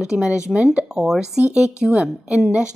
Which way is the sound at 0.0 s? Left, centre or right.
Centre.